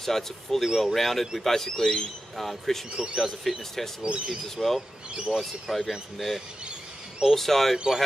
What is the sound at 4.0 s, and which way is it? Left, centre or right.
Speech, right.